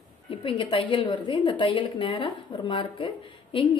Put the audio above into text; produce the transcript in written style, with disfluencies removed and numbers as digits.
இப்போ இங்கே தையல் வருது. இந்த தையலுக்கு நேராக ஒரு மார்க்கு. இங்கே.